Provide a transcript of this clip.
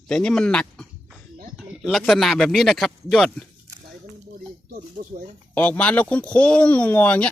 แต่นี่มันหนัก ลักษณะแบบนี้นะครับ ยอด ใบมันบ่ดีต้นบ่สวย ออกมาแล้วโค้งๆงอๆอย่างเงี้ย